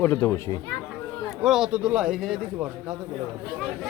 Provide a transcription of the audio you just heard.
ওটাতে বসি। ওরা অত দূর এখানে এদিকে বসে, কাছে বলে।